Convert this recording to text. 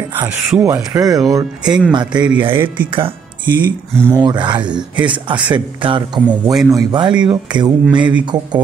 a su alrededor en materia ética y moral. Es aceptar como bueno y válido que un médico